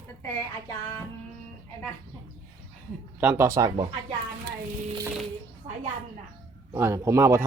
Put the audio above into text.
ตั้งแต่อาจารย์ไอ้นะ อาจารย์ต่อศักดิ์บ่ อาจารย์ไอ้สายันน่ะ ผมมาบ่